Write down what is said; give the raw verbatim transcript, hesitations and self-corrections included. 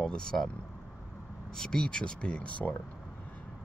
All of a sudden. Speech is being slurred.